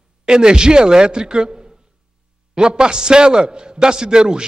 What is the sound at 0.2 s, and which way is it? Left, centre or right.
A man's voice, right.